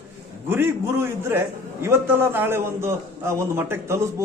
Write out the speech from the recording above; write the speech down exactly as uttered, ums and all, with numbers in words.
ಗುರಿ ಗುರು ಇದ್ರೆ ಇವತ್ತೆಲ್ಲ ನಾಳೆ ಒಂದು ಆ, ಒಂದು ಮಟ್ಟಕ್ಕೆ ತಲುಸ್ಬೋದು.